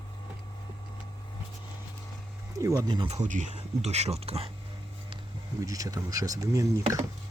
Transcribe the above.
I ładnie nam wchodzi do środka. Jak widzicie, tam już jest wymiennik.